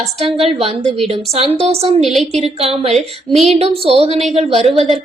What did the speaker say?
கஷ்டங்கள் வந்துவிடும். சந்தோஷம் நிலைத்திருக்காமல் மீண்டும் சோதனைகள் வருவதற்கு.